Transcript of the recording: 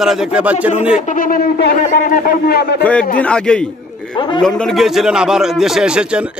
আপনারা দেখতে পাচ্ছেন উনি কয়েকদিন আগেই লন্ডন গিয়েছিলেন, আবার দেশে এসেছেন।